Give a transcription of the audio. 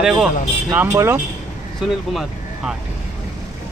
देखो, नाम बोलो। सुनील कुमार। हाँ।